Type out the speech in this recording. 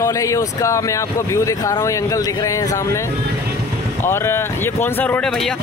है ये, उसका मैं आपको व्यू दिखा रहा हूँ। ये अंकल दिख रहे हैं सामने। और ये कौन सा रोड है भैया?